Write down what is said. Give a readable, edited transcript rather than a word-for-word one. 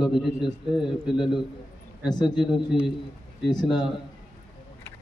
Visit చేస్తే పిల్లలు SSG నుంచి చేసిన.